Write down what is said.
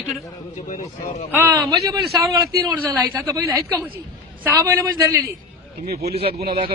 इकडं. हा, माझे बैल सावरगावला 3 वर्ष झाला आहेत. आता बैल आहेत का माझी? सहा बैल म्हणजे धरलेली. तुम्ही पोलिसात गुन्हा दाखल.